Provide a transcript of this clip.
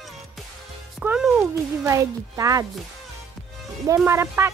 Quando o vídeo vai editado, demora pra